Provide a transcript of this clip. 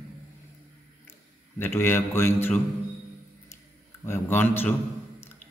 That we have gone through.